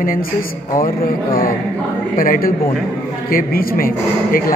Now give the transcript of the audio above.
एमिनेंसेस और parietal bone के बीच में एक।